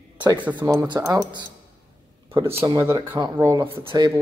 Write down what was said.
Take the thermometer out, put it somewhere that it can't roll off the table.